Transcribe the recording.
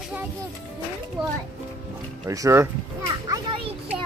Are you sure? Yeah, I got eat.